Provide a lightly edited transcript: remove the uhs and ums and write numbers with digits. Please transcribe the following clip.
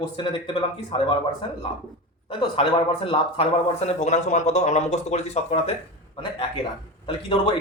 কোশ্চেনে দেখতে পেলাম কি 12.5% লাভ, তাই তো? 12.5% লাভ, 12.5%-এর ভগ্নাংশ মান কত আমরা মুখস্থ করেছি শতকরাতে, মানে 1/8। তাহলে কি ধরবো?